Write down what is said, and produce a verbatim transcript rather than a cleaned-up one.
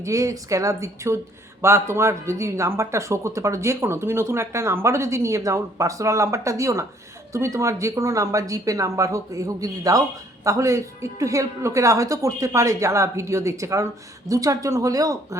যে স্ক্যানার দিচ্ছ বা তোমার যদি নাম্বারটা শো করতে পারো, যে কোনো তুমি নতুন একটা নাম্বারও যদি নিয়ে নাও, পার্সোনাল নাম্বারটা দিও না, তুমি তোমার যে কোনো number, GPay number হোক, এ হোক, যদি দাও তাহলে একটু হেল্প লোকেরা হয়তো করতে পারে যারা ভিডিও দেখছে। কারণ দু চারজন হলেও।